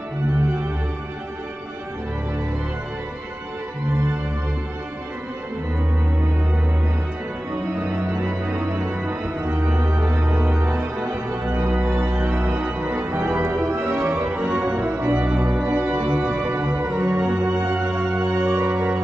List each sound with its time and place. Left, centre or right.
7.8 s music: right
9.8 s organ: right
10.8 s music: right
11.7 s music: right